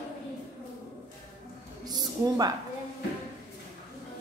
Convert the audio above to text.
Skumba.